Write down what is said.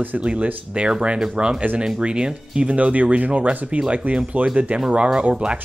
Explicitly lists their brand of rum as an ingredient, even though the original recipe likely employed the Demerara or Black